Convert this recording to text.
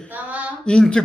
Tamam.